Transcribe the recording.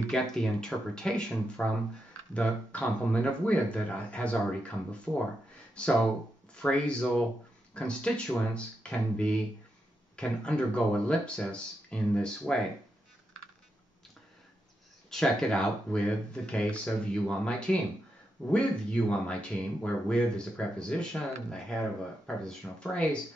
Get the interpretation from the complement of with that has already come before. So phrasal constituents can undergo ellipsis in this way. Check it out with the case of you on my team. With you on my team, where with is a preposition, the head of a prepositional phrase.